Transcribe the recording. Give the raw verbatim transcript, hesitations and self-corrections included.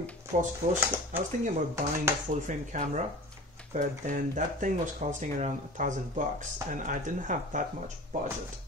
Was first, I was thinking about buying a full frame camera, but then that thing was costing around a thousand bucks and I didn't have that much budget.